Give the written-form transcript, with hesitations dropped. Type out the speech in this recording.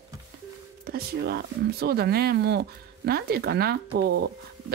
私は、そうだね、もうなんていうかな、こう。